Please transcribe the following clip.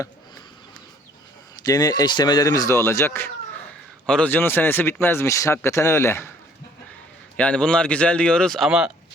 Yeni eşlemelerimiz de olacak. Horozcunun senesi bitmezmiş. Hakikaten öyle. Yani bunlar güzel diyoruz ama.